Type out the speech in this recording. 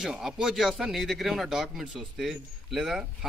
Oppose చేస్తా. నీ దగ్గర ఏమైనా డాక్యుమెంట్స్ వస్తే లేదా.